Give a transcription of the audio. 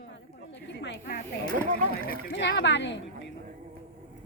คลิปใหม่ค่ะ ไม่ยังระบาดนี่